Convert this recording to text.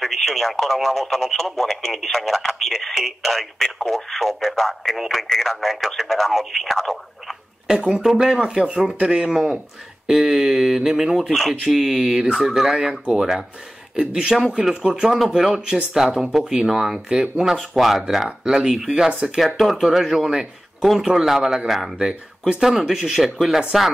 Previsioni ancora una volta non sono buone, quindi bisognerà capire se il percorso verrà tenuto integralmente o se verrà modificato. Ecco, un problema che affronteremo nei minuti che ci riserverai ancora. Diciamo che lo scorso anno però c'è stata un pochino anche una squadra, la Liquigas, che a torto ragione controllava la grande. Quest'anno invece c'è quella sana.